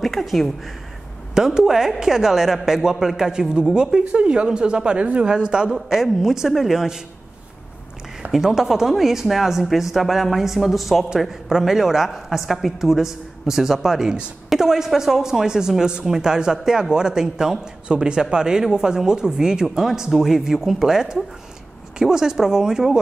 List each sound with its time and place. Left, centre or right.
0.0 s speech: centre
1.3 s speech: centre
5.7 s a woman's voice: centre
8.3 s a woman's voice: centre